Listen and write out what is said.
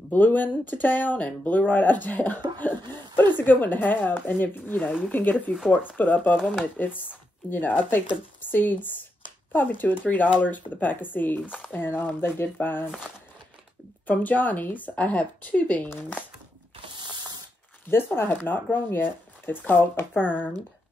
Blew into town and blew right out of town. But it's a good one to have. And if, you know, you can get a few quarts put up of them. It's, you know, I think the seeds, probably $2 or $3 for the pack of seeds. And they did fine. From Johnny's, I have two beans. This one I have not grown yet. It's called Affirmed.